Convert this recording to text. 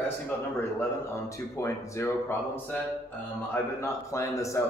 Asking about number 11 on 2.0 problem set. I did not plan this out.